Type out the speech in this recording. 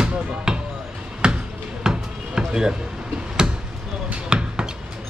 ঠিক আছে।